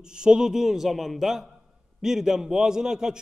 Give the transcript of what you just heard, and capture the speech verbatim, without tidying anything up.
Soluduğun zaman da birden boğazına kaçıyor.